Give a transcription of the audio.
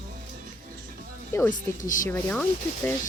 І ось такі ще варіанти теж.